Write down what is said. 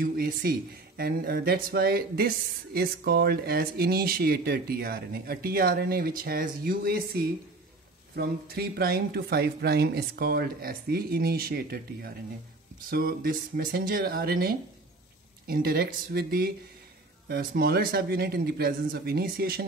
UAC, and that's why this is called as initiator tRNA. A tRNA which has UAC from 3' to 5' is called as the initiator tRNA. So this messenger RNA interacts with the smaller subunit in the presence of initiation.